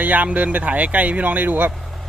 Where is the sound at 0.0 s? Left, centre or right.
Right.